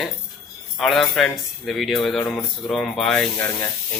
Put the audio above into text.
அவ்வளோதான் ஃப்ரெண்ட்ஸ், இந்த வீடியோ இதோட முடிச்சுக்கிறோம். பாய். இங்கே இருங்க.